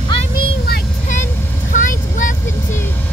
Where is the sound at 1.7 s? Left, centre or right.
Left.